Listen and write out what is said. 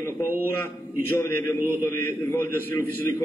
Paura, i giovani abbiamo dovuto rivolgersi all'ufficio di